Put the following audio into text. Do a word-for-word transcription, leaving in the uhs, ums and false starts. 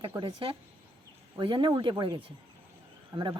করেছে, ওই জন্য উল্টে পড়ে গেছে। আমরা।